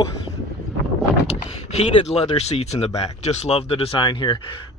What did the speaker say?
Heated leather seats in the back. Just love the design here.